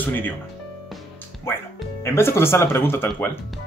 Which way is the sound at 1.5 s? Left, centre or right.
Centre.